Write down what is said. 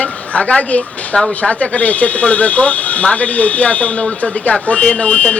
ಹಾಗಾಗಿ ತಾವು ಶಾಸಕರು ಎಚ್ಚೆತ್ತುಕೊಳ್ಬೇಕು. ಮಾಗಡಿಯ ಇತಿಹಾಸವನ್ನು ಉಳಿಸೋದಕ್ಕೆ, ಆ ಕೋಟೆಯನ್ನು ಉಳಿಸೋ.